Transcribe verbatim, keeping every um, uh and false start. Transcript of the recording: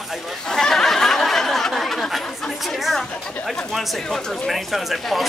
I, I, I just want to say hooker as many times as I possibly.